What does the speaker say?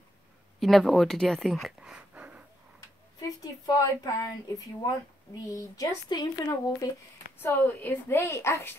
You never ordered it, I think. £55 if you want just the Infinite Warfare. So if they actually